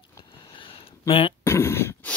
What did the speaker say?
Mais.